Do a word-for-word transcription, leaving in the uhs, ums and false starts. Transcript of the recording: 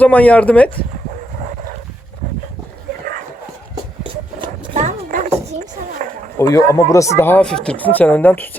Zaman yardım et. Ben buradan tutayım, sen oradan. O, yo- ama burası daha hafiftir kızım. Sen önden tut.